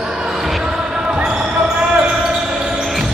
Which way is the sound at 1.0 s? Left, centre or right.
Right.